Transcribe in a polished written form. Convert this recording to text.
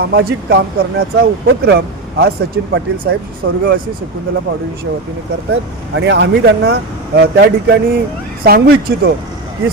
सामाजिक काम करण्याचा उपक्रम आज सचिन पाटील साहेब स्वर्गवासी शकुंतला फाउंडेशनच्या वतीने करतायत आणि आम्ही त्यांना त्या ठिकाणी सांगू इच्छितो की.